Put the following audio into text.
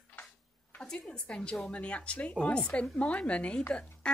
I didn't spend your money, actually. Ooh. I spent my money, but